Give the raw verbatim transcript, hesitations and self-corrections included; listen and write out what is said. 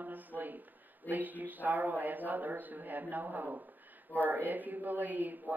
Asleep, lest you sorrow as others who have no hope. For if you believe what